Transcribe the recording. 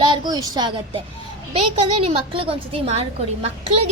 ಎಲ್ಲರಿಗೂ ಇಷ್ಟ ಆಗುತ್ತೆ. ಬೇಕಂದರೆ ನಿಮ್ಮ ಮಕ್ಳಿಗೆ ಒಂದ್ಸತಿ ಮಾಡಿಕೊಡಿ. ಮಕ್ಳಿಗೆ.